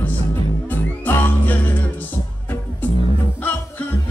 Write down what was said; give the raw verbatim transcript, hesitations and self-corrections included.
Oh yes. How could